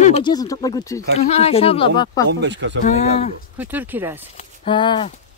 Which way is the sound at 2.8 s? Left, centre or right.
Centre.